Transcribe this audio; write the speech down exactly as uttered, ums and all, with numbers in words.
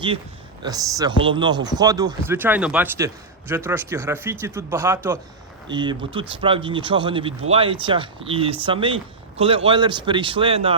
З головного входу. Звичайно, бачите, вже трошки графіті тут багато, і, бо тут справді нічого не відбувається. І самий, коли Oilers перейшли на